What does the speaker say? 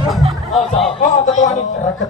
Oh, so. Oh, ketua ini. Reget.